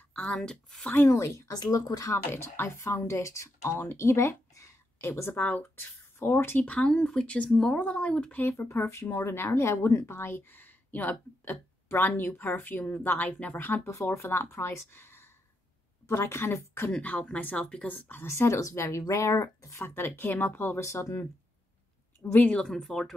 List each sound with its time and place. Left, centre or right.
0.1 s a sound: centre
0.5 s speech: centre
1.0 s speech: left
1.5 s speech: left
2.0 s speech: left
5.4 s speech: left
6.1 s speech: left
6.6 s speech: centre
8.4 s a woman's voice: left
14.0 s speech: left
17.0 s speech: centre
18.2 s speech: left
22.2 s speech: left
22.6 s speech: centre